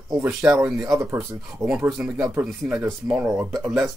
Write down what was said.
Overshadowing the other person, or one person making the other person seem like they're smaller or less.